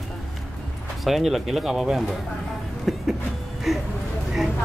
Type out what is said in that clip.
Saya nyelek-nyelek nggak apa-apa ya, Mbak?